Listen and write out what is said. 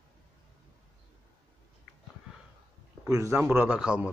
Bu yüzden burada kalmadım.